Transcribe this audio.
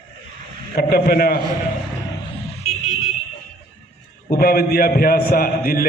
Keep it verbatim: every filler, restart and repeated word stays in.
കട്ടപ്പന ഉപവിദ്യാഭ്യാസ ജില്ല.